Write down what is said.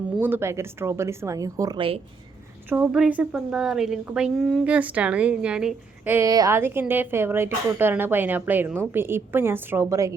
3 packet strawberries വാങ്ങി. Hurray! Strawberries ഇപ്പോൾ എന്താ അറിയില്ല, എനിക്ക് ഭയങ്കര ഇഷ്ടമാണ്. ഞാൻ ആദ്യമൊക്കെ എന്റെ ഫേവറേറ്റ് ഫ്രൂട്ട് പറയുന്നത് പൈനാപ്പിളായിരുന്നു. ഇപ്പം ഞാൻ സ്ട്രോബെറി.